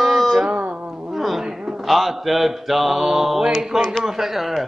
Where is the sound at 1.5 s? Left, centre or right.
Centre.